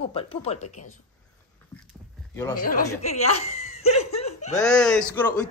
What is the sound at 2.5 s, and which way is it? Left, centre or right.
Speech, left.